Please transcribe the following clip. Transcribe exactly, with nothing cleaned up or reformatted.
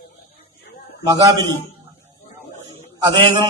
മഹാബലി അദ്ദേഹം.